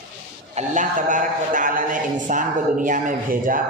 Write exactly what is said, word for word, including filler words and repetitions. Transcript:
अल्लाह तबारक व तआला ने इंसान को दुनिया में भेजा।